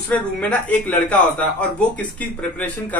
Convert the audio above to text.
दूसरे रूम में ना एक लड़का होता है और वो किसकी प्रिपरेशन कर